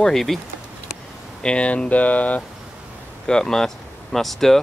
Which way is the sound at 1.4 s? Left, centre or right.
Left.